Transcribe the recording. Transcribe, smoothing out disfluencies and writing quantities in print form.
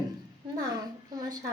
না, আমার।